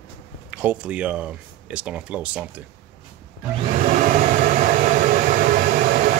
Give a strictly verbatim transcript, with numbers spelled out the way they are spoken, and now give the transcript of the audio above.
Hopefully, uh, it's gonna flow something.